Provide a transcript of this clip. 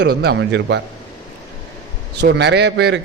வந்து அமைஞ்சிருப்பார். ஸோ நிறைய பேர்.